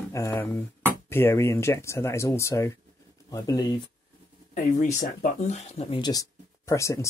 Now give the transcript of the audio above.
PoE injector. That is also, I believe, a reset button. Let me just press it and